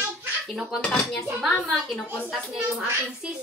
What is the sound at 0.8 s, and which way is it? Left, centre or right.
Dishes, centre.